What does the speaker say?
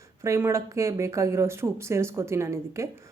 Fry ಮಾಡೋಕ್ಕೆ ಬೇಕಾಗಿರೋಷ್ಟು ಉಪ್ಪು ಸೇರಿಸ್ಕೋತೀನಿ ನಾನು ಇದಕ್ಕೆ.